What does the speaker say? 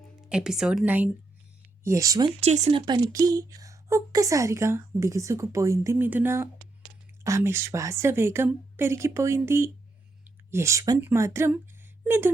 Episode 9. Yashwant చేసిన పనికి ఒక్కసారిగా బిగుసుకుపోయింది మిథున. ఆమె శ్వాస వేగం పెరిగిపోయింది. యశ్వంత్ మాత్రం మిథున.